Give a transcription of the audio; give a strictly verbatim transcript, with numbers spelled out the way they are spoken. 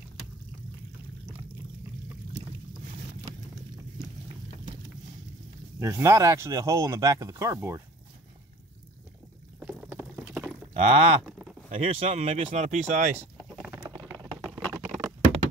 There's not actually a hole in the back of the cardboard. Ah, I hear something. Maybe it's not a piece of ice.